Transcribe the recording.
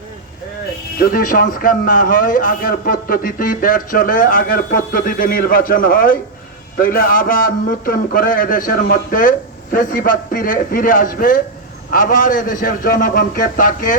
যদি সংস্কার না হয়, আগের পদ্ধতিতেই দেশ চলে, আগের পদ্ধতিতে নির্বাচন হয়, তাহলে আবার নতুন করে এদেশের মধ্যে ফেসিবাদ ফিরে আসবে। আবার এদেশের জনগণকে তাকে।